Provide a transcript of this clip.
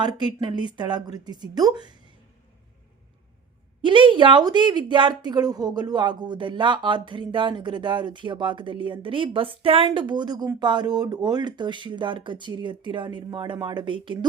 ಮಾರ್ಕೆಟ್ನಲ್ಲಿ ಸ್ಥಳ ಗುರುತಿಸಿದ್ದು, ಇಲ್ಲಿ ಯಾವುದೇ ವಿದ್ಯಾರ್ಥಿಗಳು ಹೋಗಲು ಆಗುವುದಿಲ್ಲ. ಆದ್ದರಿಂದ ನಗರದ ಹೃದಯ ಭಾಗದಲ್ಲಿ, ಅಂದರೆ bus stand, Bodugumpha road, old tahsildar ಕಚೇರಿ ಹತ್ತಿರ ನಿರ್ಮಾಣ ಮಾಡಬೇಕೆಂದು.